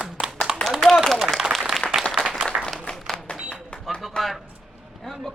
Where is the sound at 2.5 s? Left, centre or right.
Right.